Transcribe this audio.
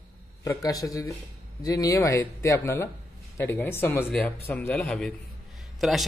प्रकाशाचे जे नियम आहेत ते आपल्याला त्या ठिकाणी समजायला हवेत. तर अशा.